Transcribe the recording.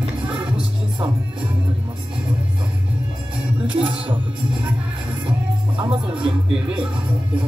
公式さ、ここになります。これで仕上がってます。Amazon 限定でお手